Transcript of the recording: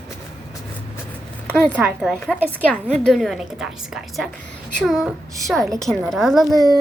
Evet arkadaşlar, eski haline dönüyor ne kadar sıkarsak. Şunu şöyle kenara alalım.